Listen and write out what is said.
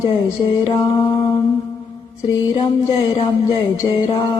Jai Jai Ram, Shriram Jai Ram Jai Jai Ram.